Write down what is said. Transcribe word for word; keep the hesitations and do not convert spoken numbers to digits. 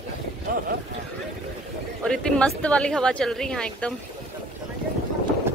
और इतनी मस्त वाली हवा चल रही है यहाँ एकदम।